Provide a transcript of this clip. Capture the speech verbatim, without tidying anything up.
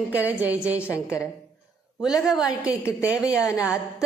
சங்கர ஜெய ஜெய சங்கர. உலக வாழ்க்கைக்கு தேவையான அத்தனை.